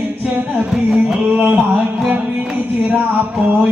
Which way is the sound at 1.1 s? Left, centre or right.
Right.